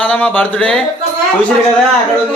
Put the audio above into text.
Radhamma birthday చూసిరు కదా, అక్కడ ఉంది.